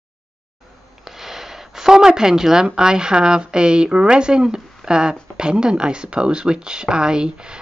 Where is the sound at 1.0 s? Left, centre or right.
Centre.